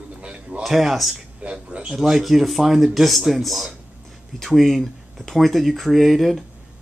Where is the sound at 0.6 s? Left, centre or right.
Centre.